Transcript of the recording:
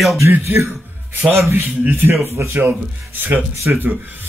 Летел, с армии летел сначала с этого.